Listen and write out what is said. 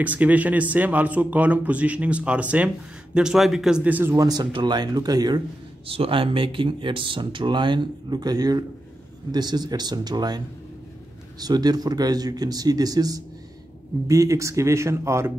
Excavation is same, also column positionings are same. That's why, because this is one center line. Look at here. So I'm making its center line. Look at here, this is its center line. So therefore guys, you can see this is B excavation or